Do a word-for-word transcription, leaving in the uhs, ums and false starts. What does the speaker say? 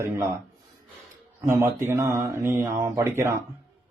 சரிங்களா? நம்ம பார்த்தீங்கன்னா, நீ அவன் படிக்கிறான்.